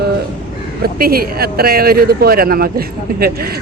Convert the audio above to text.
വൃത്തി അത്ര ഒരു ഇത് പോരാ നമുക്ക്.